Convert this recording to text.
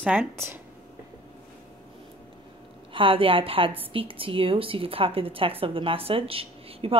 Sent. Have the iPad speak to you so you can copy the text of the message. You